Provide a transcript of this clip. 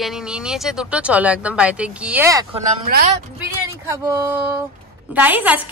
বিরিয়ানি নিয়ে নিয়েছে দুটো, চলো একদম বাড়িতে গিয়ে এখন আমরা বিরিয়ানি খাবো। গাইজ আজকে।